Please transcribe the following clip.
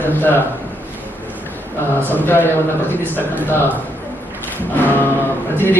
ಅಂತ ಸಮುದಾಯವನ್ನು ಪ್ರತಿನಿಧಿಸ್ತಕ್ಕಂಥ ಪ್ರತಿನಿಧಿ.